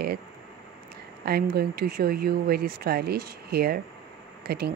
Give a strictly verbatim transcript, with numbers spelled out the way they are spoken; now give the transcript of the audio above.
I am going to show you very stylish hair cutting.